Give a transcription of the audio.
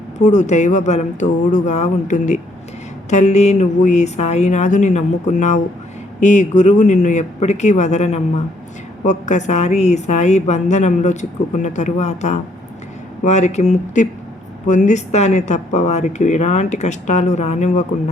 ఎప్పుడూ దైవబలం తోడుగా ఉంటుంది. తల్లి, నువ్వు ఈ సాయినాథుని నమ్ముకున్నావు. ఈ గురువు నిన్ను ఎప్పటికీ వదలనమ్మా. ఒక్కసారి ఈ సాయి బంధనంలో చిక్కుకున్న తరువాత వారికి ముక్తి పొందిస్తానే తప్ప వారికి ఎలాంటి కష్టాలు రానివ్వకుండా.